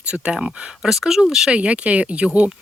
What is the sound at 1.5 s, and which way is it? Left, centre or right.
Speech, right.